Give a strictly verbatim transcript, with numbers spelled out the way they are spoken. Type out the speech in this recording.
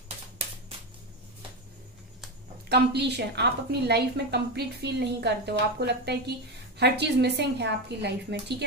Completion, आप अपनी life में कंप्लीट फील नहीं करते हो, आपको लगता है कि हर चीज मिसिंग है आपकी लाइफ में, ठीक है।